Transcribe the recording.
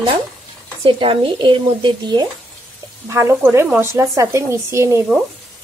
সেটা আমি এর মধ্যে দিয়ে ভালো করে মশলার সাথে মিশিয়ে নেব।